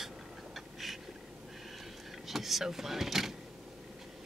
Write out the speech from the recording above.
She's so funny.